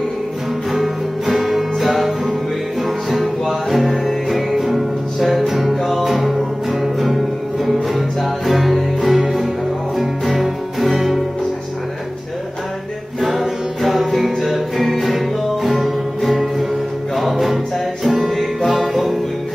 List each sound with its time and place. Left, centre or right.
0.7 s music: centre
13.2 s music: centre